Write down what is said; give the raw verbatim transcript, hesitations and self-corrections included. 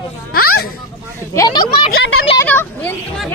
ఆ? ఎందుకు మాట్లాడటం లేదు?